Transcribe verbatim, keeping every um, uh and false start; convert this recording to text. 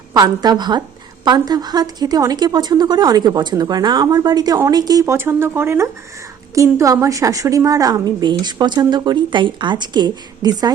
পান্তা ভাত। পান্তা ভাত খেতে অনেকে পছন্দ করে, অনেকে পছন্দ করে না। আমার বাড়িতে অনেকেই পছন্দ করে না, কিন্তু আমার শাশুড়ি মার আমি বেশ পছন্দ করি। তাই আজকে ডিসাইড।